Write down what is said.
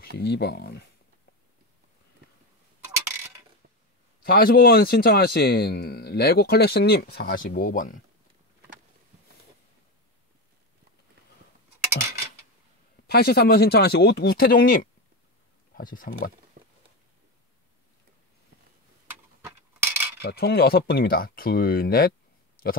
62번. 45번 신청하신 레고 컬렉션님 45번. 83번 신청하신 우태종님 83번. 자, 총 6분입니다. 둘, 넷, 여섯.